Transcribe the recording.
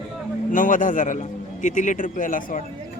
90,000ला. किती लिटर प्यायला असं वाटतं?